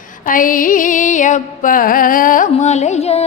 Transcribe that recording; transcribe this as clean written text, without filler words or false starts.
Ayyappa. மலையா.